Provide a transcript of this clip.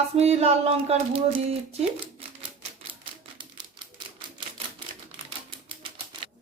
কাশ্মীরি লাল লঙ্কার গুঁড়ো দিয়ে দিচ্ছি।